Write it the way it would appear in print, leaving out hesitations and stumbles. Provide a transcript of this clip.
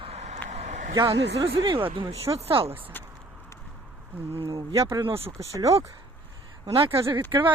Я не зрозуміла, думаю, що сталося. Ну, я приношу кошелёк, вона каже: "Відкривай".